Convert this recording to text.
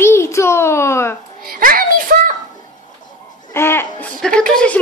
Capito! Ah, mi fa... Perché tu sei.